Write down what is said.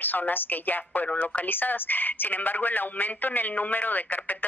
Personas que ya fueron localizadas. Sin embargo, el aumento en el número de carpetas